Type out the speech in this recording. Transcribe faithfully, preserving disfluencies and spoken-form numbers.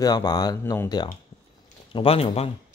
要把它弄掉。我帮你，我帮你。